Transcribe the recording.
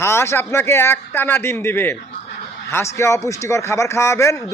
হাঁস আপনাকে এক টানা ডিম দিবে। হাঁসকে অপুষ্টিকর খাবার খাওয়াবেন।